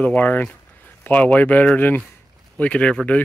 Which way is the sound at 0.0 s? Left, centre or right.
Left.